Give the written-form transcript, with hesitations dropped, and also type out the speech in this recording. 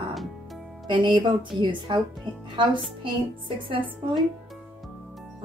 Been able to use house paint successfully.